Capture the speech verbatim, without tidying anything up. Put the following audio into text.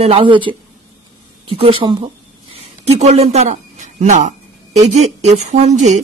লাল হয়েছে, কি করে সম্ভব? কি করলেন তারা? না, এই যে এফ ওয়ান যে।